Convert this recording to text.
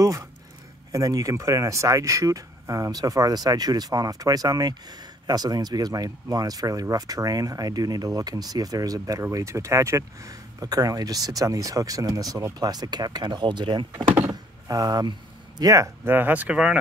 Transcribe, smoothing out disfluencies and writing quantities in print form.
And then you can put in a side chute. So far the side chute has fallen off twice on me. I also think it's because my lawn is fairly rough terrain. I do need to look and see if there is a better way to attach it. But currently it just sits on these hooks and then this little plastic cap kind of holds it in. Yeah, the Husqvarna.